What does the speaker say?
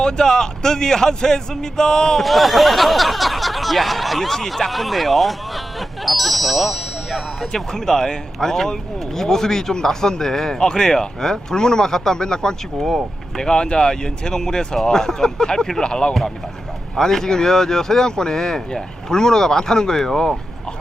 혼자 드디어 한수했습니다. 이야, 역시 짝붙네요. 짝붙어. 이야, 제법 큽니다. 아니 좀 아이고. 이 모습이 좀 낯선데. 아, 그래요. 예? 돌문어만 갖다 맨날 꽝치고. 내가 이제 연체동물에서 좀 탈피를 하려고 합니다, 지금. 아니 지금 저 서해안권에 예. 돌문어가 많다는 거예요.